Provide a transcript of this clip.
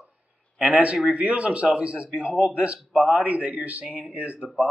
And as he reveals himself, he says, behold, this body that you're seeing is the body.